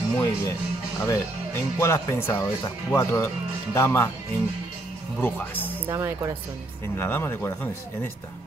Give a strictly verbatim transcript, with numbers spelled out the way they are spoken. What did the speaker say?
Muy bien. A ver, ¿en cuál has pensado de estas cuatro damas en brujas? Dama de corazones. En la dama de corazones, en esta.